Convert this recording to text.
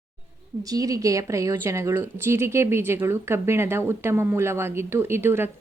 ಜೀರಿಗೆಯ ಪ್ರಯೋಜನಗಳು. ಜೀರಿಗೆ ಬೀಜಗಳು ಕಬ್ಬಿಣದ ಉತ್ತಮ ಮೂಲವಾಗಿದ್ದು, ಇದು ರಕ್ತ.